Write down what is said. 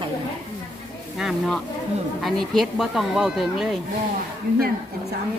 งามเนาะ อันนี้เพชรบ่ต้องเว้าถึงเลย บ่อยู่เฮียนกินสาม